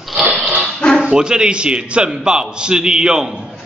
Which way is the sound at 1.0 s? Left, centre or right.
Centre.